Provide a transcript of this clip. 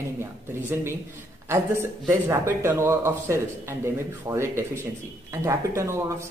Anemia. The reason being, as there is rapid turnover of cells and there may be folate deficiency, and rapid turnover of